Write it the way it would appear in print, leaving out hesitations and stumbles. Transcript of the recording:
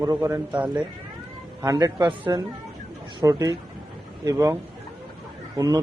করেন তাহলে 100% সঠিক এবং উন্নত।